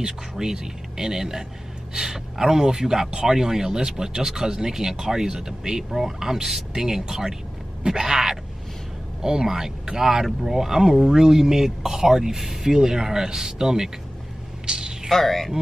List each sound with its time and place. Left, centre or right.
0.0 s speech: right
5.9 s speech: centre
6.1 s speech: centre
14.7 s a sound: right
15.0 s speech: centre